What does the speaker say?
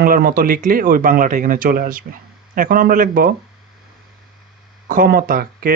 বাংলার মতো লিখলে ওই বাংলাটা এখানে চলে আসবে। এখন আমরা লিখব ক্ষমতা,